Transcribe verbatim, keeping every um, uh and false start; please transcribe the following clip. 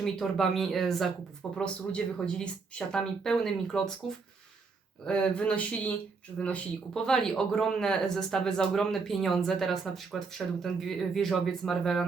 Torbami e, zakupów. Po prostu ludzie wychodzili z siatami pełnymi klocków, e, wynosili, czy wynosili, kupowali ogromne zestawy za ogromne pieniądze. Teraz na przykład wszedł ten wieżowiec Marvela.